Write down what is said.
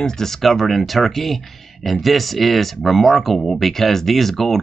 Discovered in Turkey. And this is remarkable because these gold